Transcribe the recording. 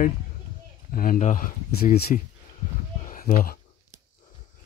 And as you can see, the